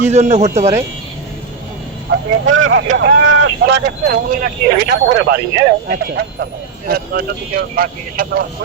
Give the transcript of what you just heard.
কি জন্য ঘটতে পারে? শোনা গেছে উনি নাকি মিঠাপুকুরে বাড়ি, হ্যাঁ। আচ্ছা। রাত 9টার দিকে বাকি।